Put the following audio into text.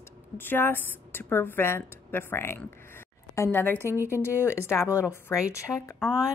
just to prevent the fraying. Another thing you can do is dab a little FrayCheck on.